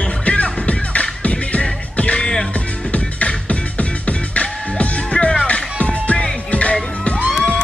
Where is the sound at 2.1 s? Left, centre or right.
Centre.